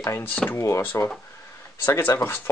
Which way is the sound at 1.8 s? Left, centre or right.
Left.